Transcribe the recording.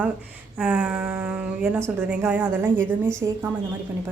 என்ன சொல்கிறது, வெங்காயம் அதெல்லாம் எதுவுமே சேர்க்காம இந்த மாதிரி பண்ணி.